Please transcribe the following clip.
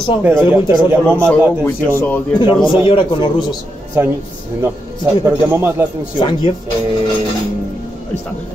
Pero llamó más la atención. Lo ruso y ahora con los rusos. No, pero llamó más la atención. Zangief. Ahí está.